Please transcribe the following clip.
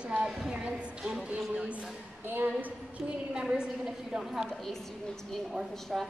Parents and families and community members, even if you don't have a student in orchestra.